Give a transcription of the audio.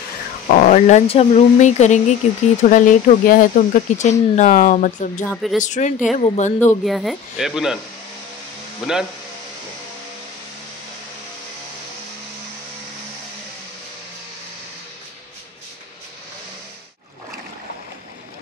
और लंच हम रूम में ही करेंगे क्योंकि थोड़ा लेट हो गया है, तो उनका किचन मतलब जहाँ पे रेस्टोरेंट है वो बंद हो गया है। ए बुनान बुनान।